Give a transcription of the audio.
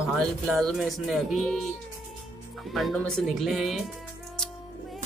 हाल फिलहाल में इसने अभी अंडों में से निकले हैं ये।